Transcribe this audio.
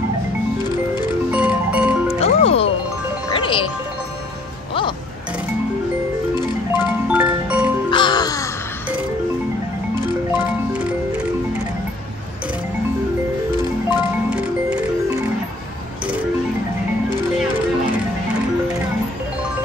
Ooh, pretty. Oh. Ah.